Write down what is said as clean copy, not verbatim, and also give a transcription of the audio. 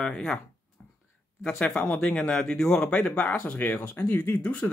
Ja, dat zijn allemaal dingen die horen bij de basisregels. En die doen ze.